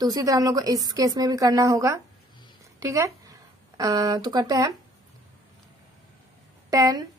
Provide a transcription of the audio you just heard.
तो उसी तरह हम लोग को इस केस में भी करना होगा, ठीक है। तो करते हैं 10।